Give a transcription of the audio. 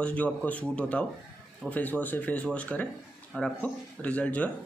जो आपको सूट होता हो वो फेस वॉश से फेस वॉश करें और आपको रिजल्ट जो है।